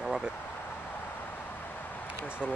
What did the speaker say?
I love it. Nice little